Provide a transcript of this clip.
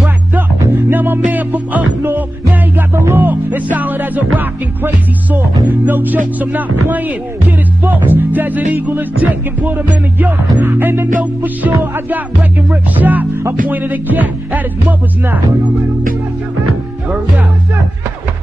Racked up. Now my man from up north, now he got the law. It's solid as a rock and crazy soft. No jokes, I'm not playing. Get his folks, Desert Eagle his dick and put him in the yoke. And the note for sure, I got wreck and rip shot. I pointed a gat at his mother's knot. Word up.